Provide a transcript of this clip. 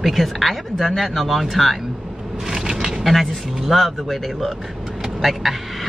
Because I haven't done that in a long time. And I just love the way they look. Like, I